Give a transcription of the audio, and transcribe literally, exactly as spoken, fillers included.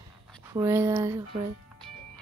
Ruedas, ruedas.